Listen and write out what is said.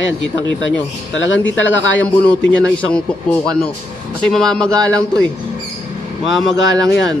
Ayan, kitang-kita nyo. Talagang hindi talaga kayang bunutin niya ng isang pukpukan, no. Kasi mamamaga lang to eh. Mamamaga lang yan.